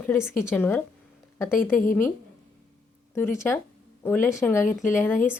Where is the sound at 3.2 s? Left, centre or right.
Centre.